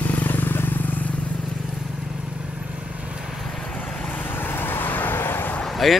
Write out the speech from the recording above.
Ayun.